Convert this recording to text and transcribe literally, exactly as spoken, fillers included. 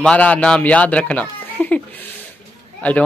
हमारा नाम याद रखना।